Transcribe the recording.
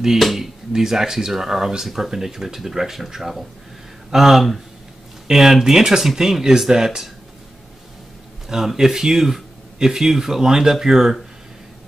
These axes are obviously perpendicular to the direction of travel. And the interesting thing is that if you've lined up your